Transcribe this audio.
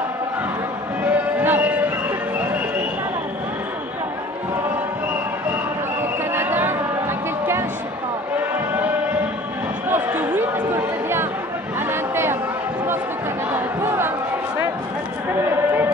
Non. Au Canada, à quelqu'un, je sais pas. Je pense que oui, parce que c'est bien à l'interne. Je pense qu'au Canada, on peut, hein. Ben,